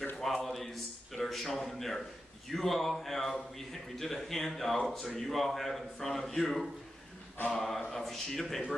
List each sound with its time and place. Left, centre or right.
0.3 s a sound: centre
2.5 s speech: centre
7.4 s a capella: centre
7.9 s speech: centre